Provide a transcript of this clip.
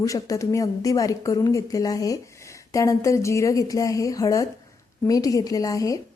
बघू शकता तुम्ही, अगदी बारीक करून घेतलेला आहे. त्यानंतर जिरं घेतले आहे, हळद, मीठ घेतलेलं आहे.